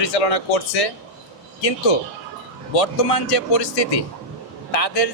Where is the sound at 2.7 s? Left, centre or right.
Left.